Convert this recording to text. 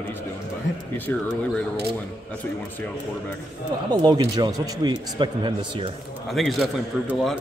He's doing, but he's here early, ready to roll, and that's what you want to see on a quarterback. How about Logan Jones? What should we expect from him this year? I think he's definitely improved a lot.